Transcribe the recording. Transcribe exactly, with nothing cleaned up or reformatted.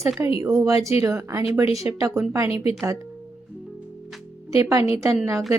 सकाळी ओवा, जिरं आणि बडीशेप टाकून पाणी पितात. ते पाणी त्यांना.